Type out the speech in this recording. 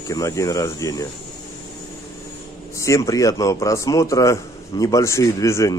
На день рождения. Всем приятного просмотра. Небольшие движения.